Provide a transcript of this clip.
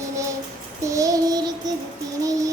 தேன் இருக்குது திணை.